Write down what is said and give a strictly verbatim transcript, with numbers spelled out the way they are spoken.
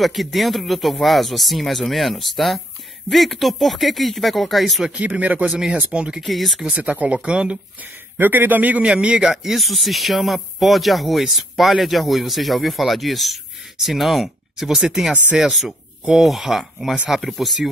Aqui dentro do teu vaso, assim mais ou menos, tá? Victor, por que que a gente vai colocar isso aqui? Primeira coisa, me responda o que que é isso que você está colocando. Meu querido amigo, minha amiga, isso se chama pó de arroz, palha de arroz. Você já ouviu falar disso? Se não, se você tem acesso, corra o mais rápido possível.